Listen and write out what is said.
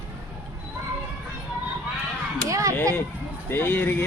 ఏయ్, చెయ్యి ఇరిగి.